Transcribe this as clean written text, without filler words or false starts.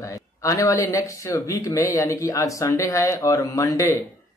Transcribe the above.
है। आने वाले नेक्स्ट वीक में, यानी कि आज संडे है और मंडे।